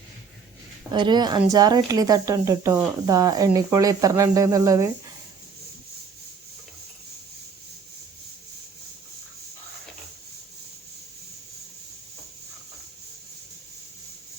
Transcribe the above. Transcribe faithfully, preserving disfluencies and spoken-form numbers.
ഒരു അഞ്ചാറ് ഇഡ്ഡലി തട്ടുണ്ട് കേട്ടോ. ഇതാ എണ്ണിക്കോളി എത്ര ഉണ്ട് എന്നുള്ളത്.